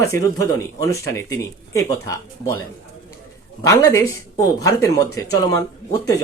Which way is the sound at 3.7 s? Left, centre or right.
Centre.